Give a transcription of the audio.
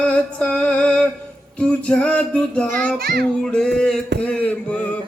तुझ्या दुधा पुढे थेंब.